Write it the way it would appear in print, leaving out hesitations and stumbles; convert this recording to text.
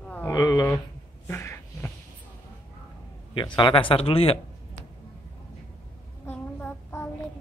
Belum. Yuk, sholat asar dulu ya. Pengen batalin.